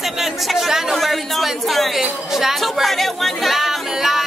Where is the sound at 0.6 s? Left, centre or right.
Centre.